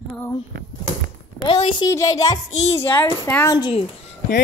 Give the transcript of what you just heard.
No. Really, CJ? That's easy. I already found you.